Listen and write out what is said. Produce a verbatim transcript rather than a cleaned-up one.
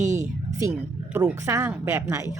มีสิ่งปลูกสร้างแบบไหน